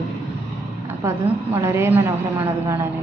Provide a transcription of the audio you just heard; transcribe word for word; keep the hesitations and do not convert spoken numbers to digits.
അപ്പം അത് വളരെ മനോഹരമാണത് കാണാനായിട്ട്.